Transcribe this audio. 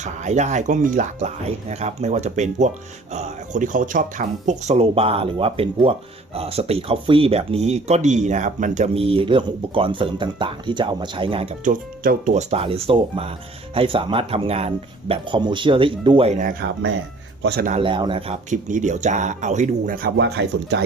ขายได้ก็มีหลากหลายนะครับ ไม่ว่าจะเป็นพวก คนที่เขาชอบทำพวก slow bar หรือว่าเป็นพวก street coffee แบบนี้ก็ดีนะครับ มันจะมีเรื่องของอุปกรณ์เสริมต่างๆ ที่จะเอามาใช้งานกับเจ้าตัว Staresso ออกมา ให้สามารถทำงานแบบ commercial ได้อีกด้วยนะครับแม่เพราะฉะนั้นแล้วนะครับ คลิปนี้เดี๋ยวจะเอาให้ดูนะครับว่าใครสนใจ